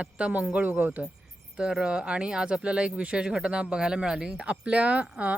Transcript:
आत्ता मंगळ उगवतोय तर आणि आज आपल्याला एक विशेष घटना बघायला मिळाली. आपल्या.